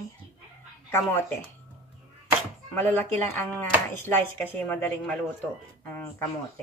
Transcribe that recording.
Kamote. Malalaki lang ang slice kasi madaling maluto ang kamote.